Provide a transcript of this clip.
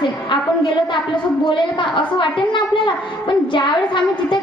आपण गेलो तर आपल्यासोबत बोलेल का असं वाटेल ना आपल्याला. पण ज्यावेळेस आम्ही तिथे.